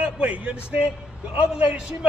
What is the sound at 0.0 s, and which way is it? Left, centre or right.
Speech, right.